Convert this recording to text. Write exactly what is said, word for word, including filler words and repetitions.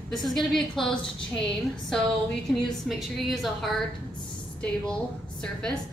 This is gonna be a closed chain, so you can use, make sure you use a hard, stable surface.